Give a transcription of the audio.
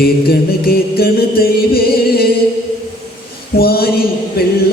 കേക്കണ കേക്കണ ദൈവേ, വാനിൽ വെള്ള.